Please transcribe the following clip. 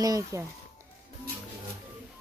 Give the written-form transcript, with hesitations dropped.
में क्या है?